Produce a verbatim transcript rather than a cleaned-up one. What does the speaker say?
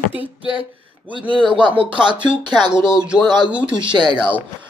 Think that we need a lot more cartoon characters to join our YouTube channel.